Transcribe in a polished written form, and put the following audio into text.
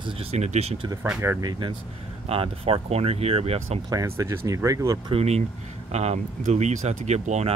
This is just in addition to the front yard maintenance. The far corner here, we have some plants that just need regular pruning. The leaves have to get blown out.